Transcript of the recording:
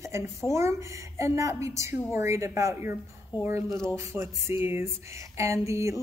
And form and not be too worried about your poor little footsies and the